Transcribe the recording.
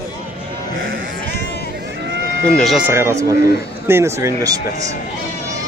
النعجه صغيرة تبارك الله، 72 باش شبعت.